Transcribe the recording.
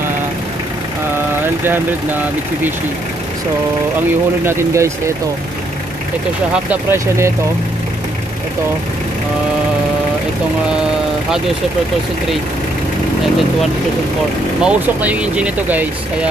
L300 na Mitsubishi. So ang ihulog natin guys, ito. Ito siya, half the price siya nito. Ito, itong Hado Super Concentrate and then 200% 4. Mausok na yung engine nito guys, kaya